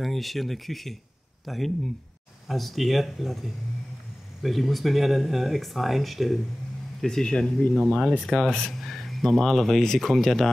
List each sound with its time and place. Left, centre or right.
0.0 s speech: centre